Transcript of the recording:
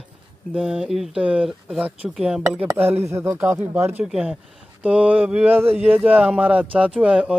ईंट रख चुके हैं, बल्कि पहले से तो काफ़ी बढ़ चुके हैं। तो व्यूअर्स, ये जो है हमारा चाचू है और।